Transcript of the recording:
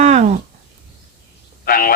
าง ราง